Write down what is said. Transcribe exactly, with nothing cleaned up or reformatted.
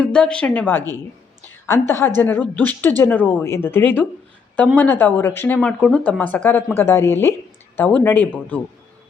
ನಿರ್ದಾಕ್ಷಿಣ್ಯವಾಗಿ ಅಂತಹ ಜನರು ದುಷ್ಟ ಜನರು ಎಂದು ತಿಳಿದು ತಮ್ಮನ್ನು ತಾವು ರಕ್ಷಣೆ ಮಾಡಿಕೊಂಡು ತಮ್ಮ ಸಕಾರಾತ್ಮಕ ದಾರಿಯಲ್ಲಿ ತಾವು ನಡೆಯಬಹುದು.